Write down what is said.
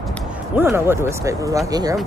We don't know what to expect when we walk in here. I'm